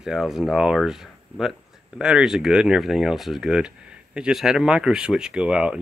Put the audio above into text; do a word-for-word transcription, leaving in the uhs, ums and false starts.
Thousand dollars, but the batteries are good and everything else is good. It just had a micro switch go out.